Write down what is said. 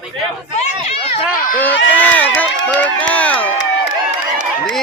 เบอร์ 9ครับ เบอร์ 9นี่